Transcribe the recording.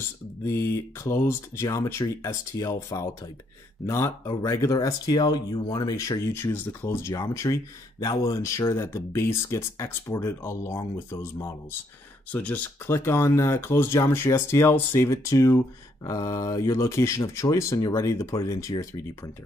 The closed geometry STL file type, not a regular STL. You want to make sure you choose the closed geometry. That will ensure that the base gets exported along with those models. So just click on closed geometry STL, save it to your location of choice, and you're ready to put it into your 3D printer.